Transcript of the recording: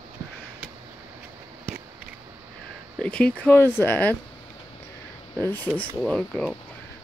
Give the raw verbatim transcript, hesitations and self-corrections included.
The key code is that. There's this logo.